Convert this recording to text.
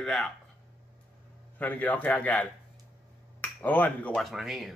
It out. Trying to get, okay, I got it. Oh, I need to go wash my hands.